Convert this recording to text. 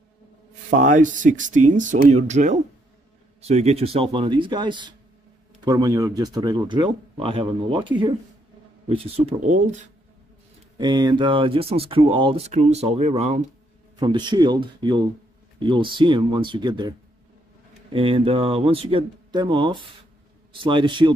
5/16 on your drill. So you get yourself one of these guys, put them on your just a regular drill. I have a Milwaukee here, which is super old. And just unscrew all the screws all the way around from the shield. You'll see them once you get there. And once you get them off, slide the shield.